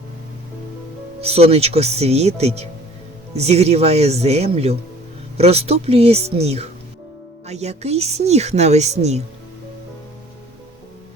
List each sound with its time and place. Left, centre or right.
1.2 s a woman's voice: right